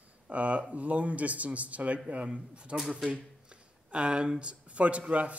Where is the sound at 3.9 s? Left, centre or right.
Right.